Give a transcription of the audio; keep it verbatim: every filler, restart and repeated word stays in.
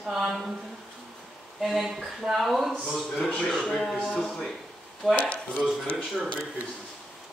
Um, and then clouds. Those miniature or big pieces? Too quick. What? Are those miniature or big pieces?